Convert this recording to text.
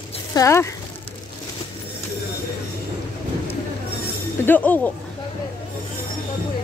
تفاح 2 اورو.